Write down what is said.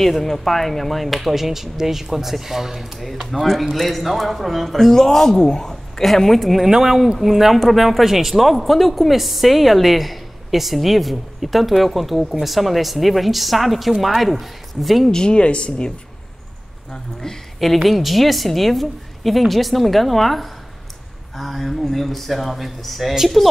Meu pai, minha mãe botou a gente desde quando você... Na escola de inglês. Não é, inglês não é um problema pra gente. Logo, é muito, não é um problema pra gente. Logo, quando eu comecei a ler esse livro, e tanto eu quanto o começamos a ler esse livro, a gente sabe que o Mário vendia esse livro. Ele vendia esse livro e vendia, se não me engano, a... Ah, eu não lembro se era 97. Tipo.